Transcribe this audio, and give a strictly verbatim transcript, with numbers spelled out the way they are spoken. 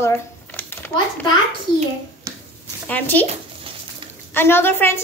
What's back here? Empty. Another fancy.